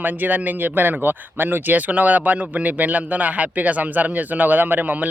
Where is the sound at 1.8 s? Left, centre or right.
Right.